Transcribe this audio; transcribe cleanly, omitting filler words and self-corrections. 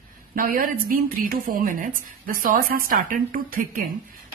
Now here it's been 3 to 4 minutes. The sauce has started to thicken.